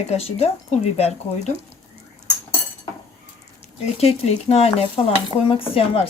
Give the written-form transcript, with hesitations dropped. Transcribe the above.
Kaşığı da pul biber koydum. Keklik, nane falan koymak isteyen varsa.